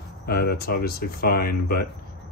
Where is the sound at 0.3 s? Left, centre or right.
Left.